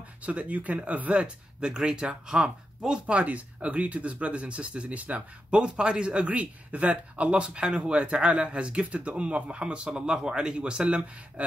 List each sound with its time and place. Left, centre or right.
0.2 s speech: right
1.1 s speech: right